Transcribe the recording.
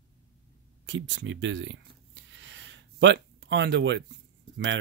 Keeps me busy. But on to what matters.